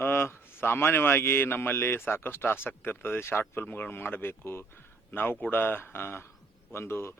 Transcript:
ಸಾಮಾನ್ಯವಾಗಿ ನಮ್ಮಲ್ಲಿ ಸಾಕಷ್ಟು ಆಸಕ್ತಿ ಇರ್ತದೆ, ಶಾರ್ಟ್ ಫಿಲ್ಮ್ಗಳನ್ನ ಮಾಡಬೇಕು, ನಾವು ಕೂಡ ಒಂದು.